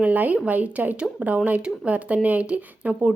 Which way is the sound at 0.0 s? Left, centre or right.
Right.